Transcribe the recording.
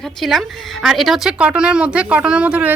দেখাচ্ছিলাম। আর এটা হচ্ছে কটনের মধ্যে রয়েছে।